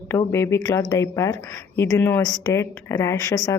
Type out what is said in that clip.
Baby cloth diaper, ಇದನ್ನು ಅಷ್ಟೇ rashes.